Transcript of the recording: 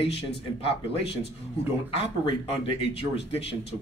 Nations and populations who don't operate under a jurisdiction to